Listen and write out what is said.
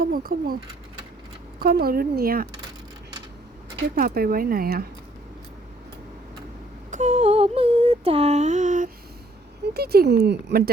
ข้อมือ ข้อมือ ข้อมือรุ่นเนี้ย พี่พาไปไว้ไหนอะ ข้อมือจ๋า ที่จริงมันจะ